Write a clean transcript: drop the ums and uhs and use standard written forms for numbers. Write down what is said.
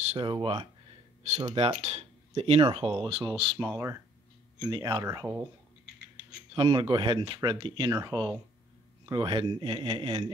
So that the inner hole is a little smaller than the outer hole. So I'm going to go ahead and thread the inner hole. Go ahead and